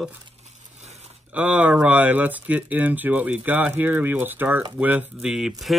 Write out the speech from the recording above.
All right, let's get into what we got here. We will start with the pin.